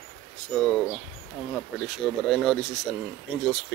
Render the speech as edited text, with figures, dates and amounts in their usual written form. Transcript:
So I'm not pretty sure, but I know this is an angel's.